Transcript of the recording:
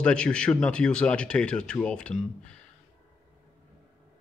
That you should not use the agitator too often.